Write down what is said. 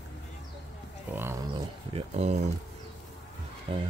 Oh, I don't know. Yeah.